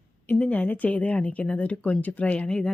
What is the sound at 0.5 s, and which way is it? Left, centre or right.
Speech, left.